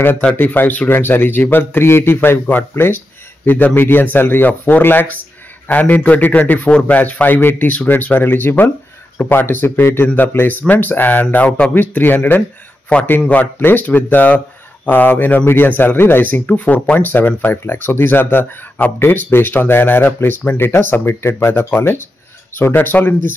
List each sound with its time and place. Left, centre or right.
0.4 s speech: left
11.7 s speech: left
12.9 s a man's voice: centre